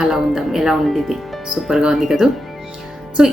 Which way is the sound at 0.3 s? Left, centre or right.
Centre.